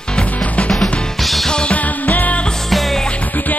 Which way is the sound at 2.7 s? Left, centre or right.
Centre.